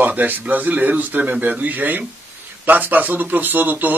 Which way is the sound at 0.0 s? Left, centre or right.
Right.